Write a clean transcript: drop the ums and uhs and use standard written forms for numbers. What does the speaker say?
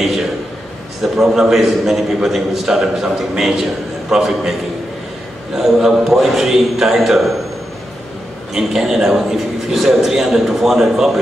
Major. So the problem is many people think we started with something major and profit making. A poetry title in Canada, if you sell 300 to 400 copies,